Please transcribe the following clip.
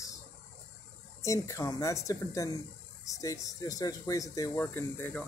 Income, that's different than states. There's ways that they work and they don't.